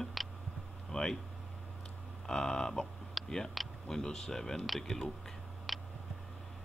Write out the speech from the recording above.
Right? Bon, yeah, Windows 7, take a look.